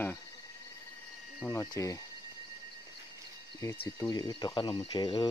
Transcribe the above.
Nó chỉ ít chỉ tu ít cho các lòng chế.